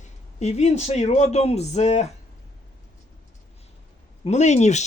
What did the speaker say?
І він ще й родом з Млинівщини.